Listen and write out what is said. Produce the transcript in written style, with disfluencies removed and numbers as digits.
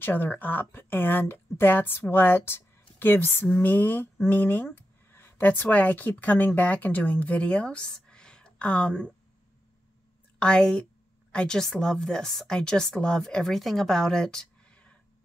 Other up, and that's what gives me meaning. That's why I keep coming back and doing videos. I just love this. I just love everything about it.